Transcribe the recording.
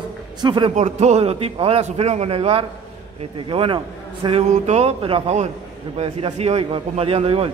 Sufren por todos los tipos, ahora sufrieron con el VAR, que bueno, se debutó, pero a favor, se puede decir así hoy, convalidando el gol.